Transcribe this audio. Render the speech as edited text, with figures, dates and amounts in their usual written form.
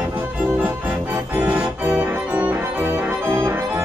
(no speech)